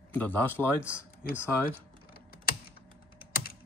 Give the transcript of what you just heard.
The dash lights inside.